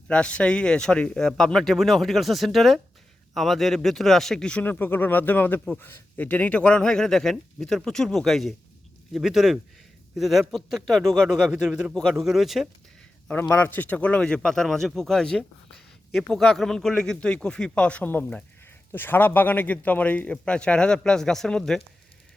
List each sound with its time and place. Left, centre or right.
0.1 s speech: centre
4.6 s a man's voice: left; by 11.3 s centre
11.5 s speech: centre
13.5 s a man's voice: left; by 21.8 s centre